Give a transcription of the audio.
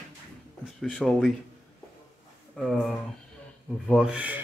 Especially wash.